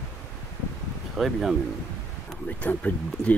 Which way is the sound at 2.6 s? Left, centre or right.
Left.